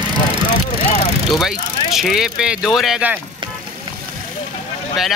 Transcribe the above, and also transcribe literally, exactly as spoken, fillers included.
तो भाई छः पे दो रह गए। पहला।